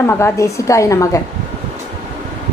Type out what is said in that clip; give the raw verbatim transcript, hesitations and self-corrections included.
மகா தேசிகாய நமக.